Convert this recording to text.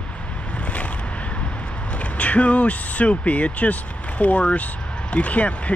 Too soupy. It just pours. You can't pick.